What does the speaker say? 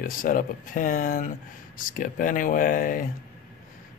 To set up a pin, skip anyway.